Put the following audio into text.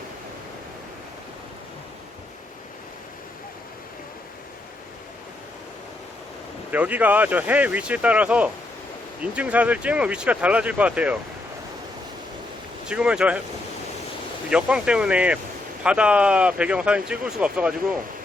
여기가 저 해 위치에 따라서 인증샷을 찍는 위치가 달라질 것 같아요. 지금은 저 역광 때문에 바다 배경 사진 찍을 수가 없어가지고.